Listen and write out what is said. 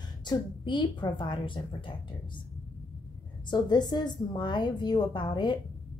to be providers and protectors. So this is my view about it.